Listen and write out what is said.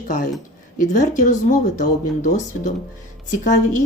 Чекають відверті розмови та обмін досвідом, цікаві.